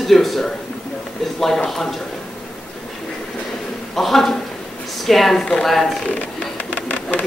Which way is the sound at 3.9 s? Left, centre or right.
Centre.